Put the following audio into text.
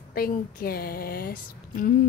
Ting, guys.